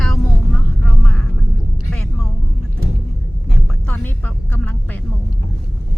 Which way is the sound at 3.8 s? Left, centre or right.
Centre.